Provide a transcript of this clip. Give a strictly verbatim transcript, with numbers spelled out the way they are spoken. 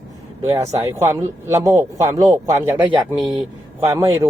โดยอาศัยความละโมบความโลภความอยากได้อยากมีความไม่รู้